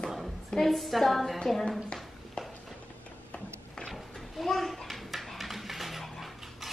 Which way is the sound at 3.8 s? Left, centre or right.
Centre.